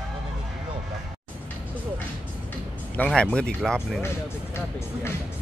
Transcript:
ต้องถ่ายมืดอีกรอบหนึ่ง